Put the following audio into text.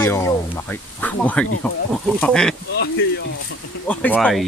呦，马黑，哎呦，哎呦。